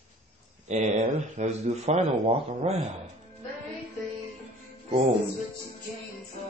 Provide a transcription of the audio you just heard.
And let's do final walk around. Boom.